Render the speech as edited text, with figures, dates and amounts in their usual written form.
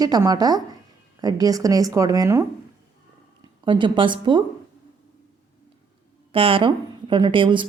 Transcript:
టమాటా cut చేసుకుని వేసుకోవడమేను. కొంచెం పసుపు, కారం 2 టేబుల్.